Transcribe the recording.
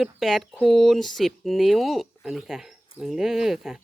8 คูณ 10 นิ้ว อันนี้ค่ะ เบิ่งเด้อค่ะ